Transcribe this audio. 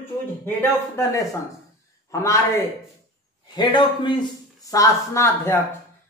Choose head of the nations. हमारे head of means शासनाध्यक्ष।